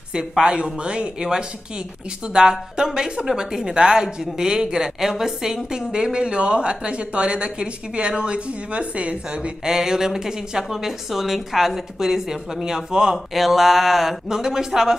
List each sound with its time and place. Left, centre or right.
0.4 s a woman's voice: centre
9.7 s a woman's voice: centre